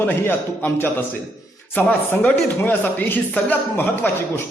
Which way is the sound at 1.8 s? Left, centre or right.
Centre.